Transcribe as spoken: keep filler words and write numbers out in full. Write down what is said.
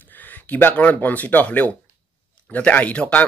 কিবা কাৰণত বঞ্চিত হ'লেও যাতে আহি থকা।